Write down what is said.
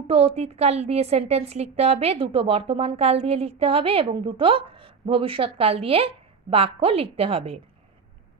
দুটো অতীতকাল দিয়ে সেন্টেন্স লিখতে হবে, দুটো বর্তমানকাল দিয়ে লিখতে হবে এবং দুটো ভবিষ্যৎকাল দিয়ে বাক্য লিখতে হবে।